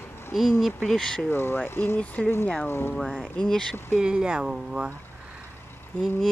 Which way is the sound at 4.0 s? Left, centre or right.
Centre.